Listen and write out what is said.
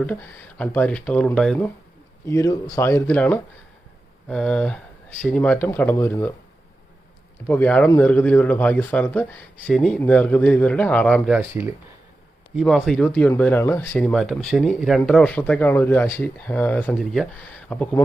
അല്പാരിഷ്ടതകളുണ്ടായിരുന്നു. ഈ ഒരു സാഹചര്യത്തിലാണ് ശനിമാറ്റം കടന്നു വരുന്നത്. ഇപ്പോൾ വ്യാഴം നേർഗതിയിൽ ഇവരുടെ ഭാഗ്യസ്ഥാനത്ത്, ശനി നേർഗതിയിൽ ഇവരുടെ ആറാം രാശിയിൽ. ഈ മാസം 29-നാണ് ശനിമാറ്റം. ശനി 2.5 വർഷത്തേക്കാണ് ഒരു രാശി സഞ്ചരിക്കുക. അപ്പോൾ കുംഭം.